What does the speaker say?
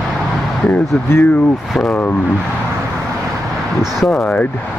Here's a view from the side.